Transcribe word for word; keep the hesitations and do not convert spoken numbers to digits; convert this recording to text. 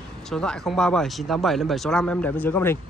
Số điện thoại không ba bảy chín tám bảy năm bảy sáu năm em để bên dưới các màn hình.